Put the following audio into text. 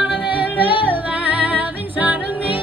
Of the love I have inside of me.